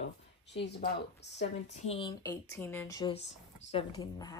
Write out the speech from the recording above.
She's about 17, 18 inches, 17 and a half.